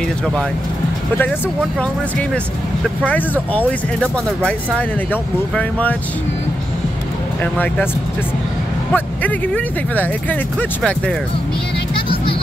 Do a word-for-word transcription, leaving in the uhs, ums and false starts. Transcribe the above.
Mediums go by. But like, that's the one problem with this game is the prizes always end up on the right side and they don't move very much. Mm-hmm. And like that's just what it didn't give you anything for that. It kind of glitched back there. Oh man, I thought it was my